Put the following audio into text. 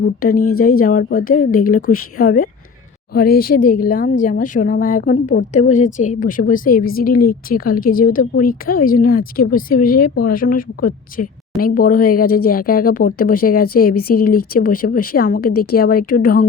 ভুট্টা নিয়ে যাই, যাওয়ার পথে দেখলে খুশি হবে। ঘরে এসে দেখলাম যে আমার সোনামা এখন পড়তে বসেছে, বসে বসে ABCD লিখছে। কালকে যেহেতু পরীক্ষা, ওই জন্য আজকে বসে বসে পড়াশোনা করছে। অনেক বড় হয়ে গেছে যে একা একা পড়তে বসে গেছে, ABCD লিখছে বসে বসে। আমাকে দেখে আবার একটু ঢং।